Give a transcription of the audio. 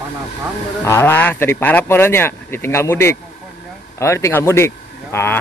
Alah, tadi parap meureun nya, ditinggal mudik. Oh, ditinggal mudik. Ah.